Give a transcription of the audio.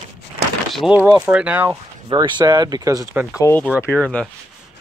She's a little rough right now. Very sad because it's been cold. We're up here in the